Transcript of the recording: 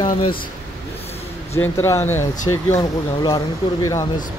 Beramiz. Gentrani chek yonib qo'ygan, ularni ko'rib beramiz.